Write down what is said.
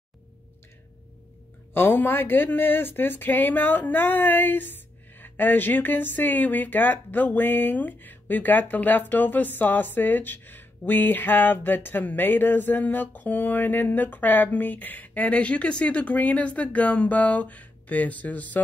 Oh my goodness, this came out nice. As you can see, we've got the wing, we've got the leftover sausage, we have the tomatoes and the corn and the crab meat, and as you can see, the green is the gumbo. This is so